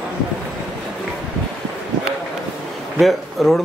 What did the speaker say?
બે રોડ.